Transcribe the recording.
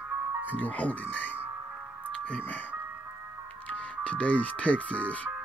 In your holy name. Amen. Today's text is